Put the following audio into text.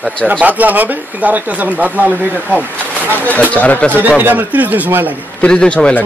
আচ্ছা, ভাত লাল হবে, কিন্তু আরেকটা আছে ভাত লাল হবে, এটা কম। আচ্ছা, আরেকটা আছে কম, এটা আমার 30 দিন সময় লাগে। 30 দিন সময় লাগে।